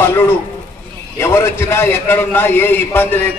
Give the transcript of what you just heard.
అల్లుడు ఎవరొచ్చినా ఎక్కడున్నా ఏ ఇబ్బంది లేకుండా.